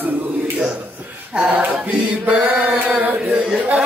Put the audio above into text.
To you. Happy birthday.